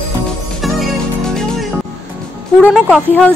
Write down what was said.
পুরনো coffee house.